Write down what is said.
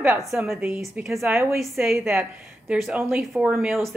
About some of these, because I always say that there's only 4 meals.